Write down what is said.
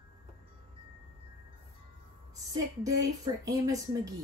Sick Day for Amos McGee.